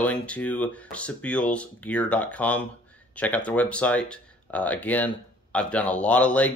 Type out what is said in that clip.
Going to marsupialsgear.com, check out their website. Again, I've done a lot of leg